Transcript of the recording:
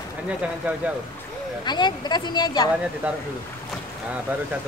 Hanya jangan jauh-jauh. Hanya dekat sini aja. Kepalanya ditaruh dulu. Nah, baru jatuh.